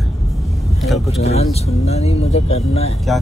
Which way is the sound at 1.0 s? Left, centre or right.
Left.